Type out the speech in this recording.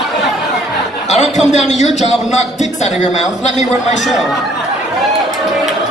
I don't come down to your job and knock dicks out of your mouth. Let me run my show.